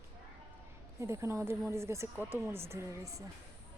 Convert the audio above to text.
এই দেখুন আমাদের মরিচ গাছে কত মরিচ ধরে রয়েছে।